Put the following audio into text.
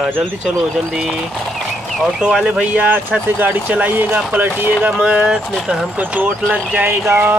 जल्दी चलो जल्दी। ऑटो वाले भैया अच्छा से गाड़ी चलाइएगा, पलटिएगा मत, नहीं तो हमको चोट लग जाएगा।